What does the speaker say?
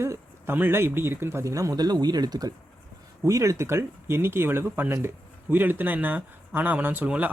தமிழில் எப்படி இருக்குன்னு பார்த்தீங்கன்னா, முதல்ல உயிரெழுத்துக்கள். உயிரெழுத்துக்கள் எண்ணிக்கை எவ்வளவு? 12. உயிரெழுத்துனா என்ன? ஆனா அவனான்னு சொல்லுவோம்ல.